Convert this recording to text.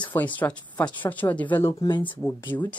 For infrastructural development will build.